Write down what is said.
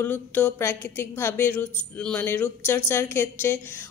হলুদ তো প্রাকৃতিকভাবে মানে রূপচর্চার ক্ষেত্রে।